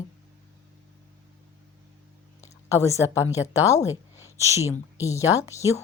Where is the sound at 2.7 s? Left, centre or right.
Centre.